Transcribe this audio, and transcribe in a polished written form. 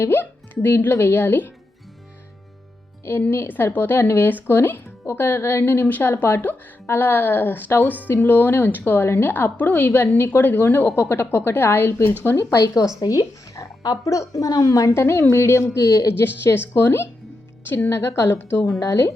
దీంట్లో వేయాలి. ఎన్ని సరిపోతాయి అన్ని వేసుకొని ఒక 2 నిమిషాల పాటు అలా స్టవ్ సిమ్లోనే ఉంచుకోవాలండి. అప్పుడు ఇవన్నీ కూడా ఇదిగోండి ఒక్కొక్కటి ఒక్కొక్కటి ఆయిల్ పీల్చుకొని పైకి వస్తాయి. అప్పుడు మనం మంటని మీడియంకి అడ్జస్ట్ చేసుకొని చిన్నగా కలుపుతూ ఉండాలి.